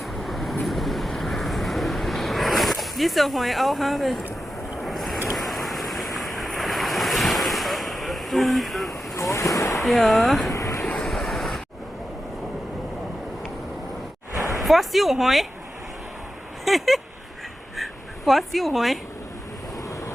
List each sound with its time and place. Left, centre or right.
0.0 s vehicle: centre
5.3 s waves: centre
9.1 s waves: left
9.7 s speech: centre
10.5 s vehicle: left
10.9 s waves: centre
14.5 s speech: centre
16.6 s speech: centre
18.3 s speech: centre